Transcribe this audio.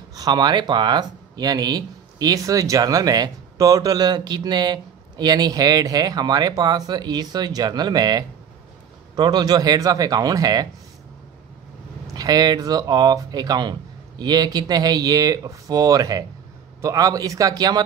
हमारे पास यानी इस जर्नल में टोटल कितने यानी हेड है। हमारे पास इस जर्नल में टोटल जो heads of account है, heads of account ये कितने हैं, ये 4 है। तो अब इसका क्या मतलब।